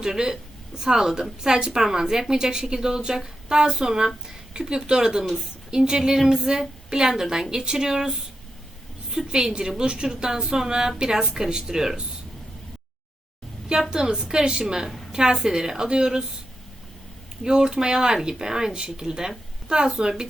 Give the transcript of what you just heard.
Kontrolü sağladım. Serçe parmağınızı yakmayacak şekilde olacak. Daha sonra küp küp doğradığımız incirlerimizi blenderdan geçiriyoruz. Süt ve inciri buluşturduktan sonra biraz karıştırıyoruz. Yaptığımız karışımı kaselere alıyoruz. Yoğurt mayalar gibi aynı şekilde. Daha sonra bir